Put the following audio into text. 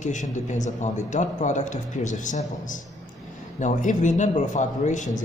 Depends upon the dot product of pairs of samples. Now, if the number of operations